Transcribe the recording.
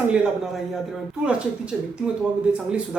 चांगले लाभणार आहे. या दरम्यान तूळ राशी व्यक्तीच्या व्यक्तिमत्वामध्ये चांगली सुधारणा.